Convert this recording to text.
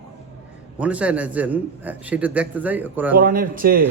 মনে চায় না যে সেটা দেখতে যাই কোরআনের চেয়ে।